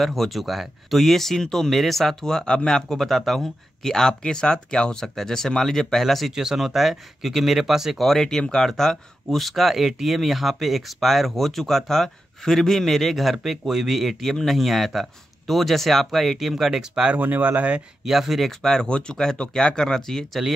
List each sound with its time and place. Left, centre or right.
0.0 s speech: centre
3.8 s speech: centre
5.0 s speech: centre
6.3 s speech: centre
8.0 s speech: centre
17.2 s speech: right
18.0 s speech: centre
18.6 s speech: centre
18.9 s speech: left